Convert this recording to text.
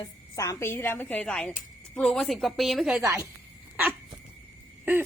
3 ปีที่แล้วไม่เคยใส่ ปลูกมา10 กว่าปีไม่เคยใส่